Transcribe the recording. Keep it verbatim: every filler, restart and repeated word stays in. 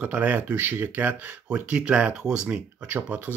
A lehetőségeket, hogy kit lehet hozni a csapathoz.